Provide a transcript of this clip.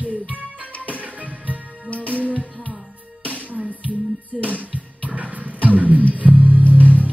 You. While we were apart, I was human too.